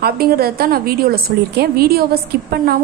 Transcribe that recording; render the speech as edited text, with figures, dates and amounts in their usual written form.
அப்படிங்கிறத தான் நான் வீடியோவில் சொல்லியிருக்கேன். வீடியோவை ஸ்கிப் பண்ணாமல்